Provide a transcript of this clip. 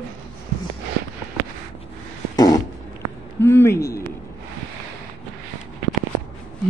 Me.